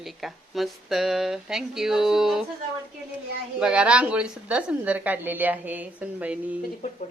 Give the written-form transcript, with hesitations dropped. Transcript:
का मस्त, thank you. सजावट केलेली आहे. बघा, रांगोळी सुद्धा सुंदर काढलेली आहे सुनबाईनी.